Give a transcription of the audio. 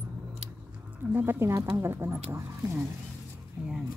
Dapat tinatanggal ko na to. Ayan. Ayan.